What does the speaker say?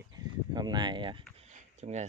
Hôm nay chúng ta.